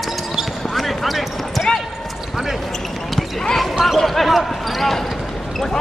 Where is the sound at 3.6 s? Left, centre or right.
Centre.